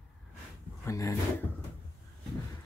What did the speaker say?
And then.